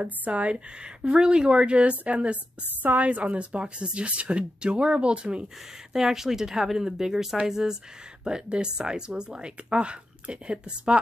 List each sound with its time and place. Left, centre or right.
0.0 s speech: right
2.8 s a woman's voice: right
3.1 s speech: right
5.9 s speech: centre